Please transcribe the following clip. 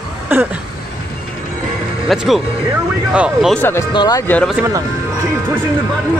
Let's go. Oh, nggak usah guys, nol aja, udah pasti menang.